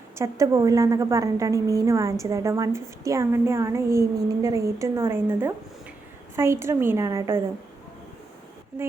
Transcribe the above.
ചത്തു പോവില്ല എന്നൊക്കെ പറഞ്ഞിട്ടാണ് ഈ മീൻ വാങ്ങിച്ചത് കേട്ടോ. 150 അങ്ങനെയാണ് ഈ മീനിന്റെ റേറ്റ് എന്ന് പറയുന്നത്. ഫൈറ്റർ മീനാണ് കേട്ടോ ഇത്.